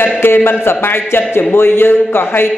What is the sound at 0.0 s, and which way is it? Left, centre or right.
A man's voice, left.